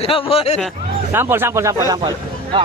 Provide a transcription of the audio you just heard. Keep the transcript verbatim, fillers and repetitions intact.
Sample, sample, sample, sample.